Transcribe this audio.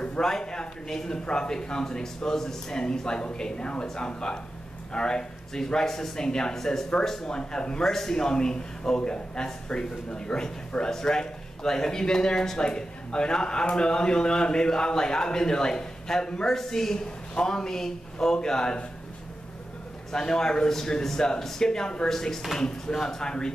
Right after Nathan the prophet comes and exposes sin, he's like, okay, now I'm caught. All right? So he writes this thing down. He says, verse 1, have mercy on me, O God. That's pretty familiar right there for us, right? Like, have you been there? Like, I mean, I don't know. I'm the only one. Maybe I've been there. Like, have mercy on me, O God. So I know I really screwed this up. Skip down to verse 16. We don't have time to read.